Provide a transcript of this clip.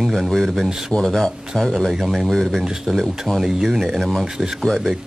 England, we would have been swallowed up totally. I mean, we would have been just a little tiny unit in amongst this great big